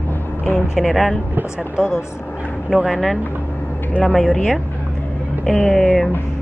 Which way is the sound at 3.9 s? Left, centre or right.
Left.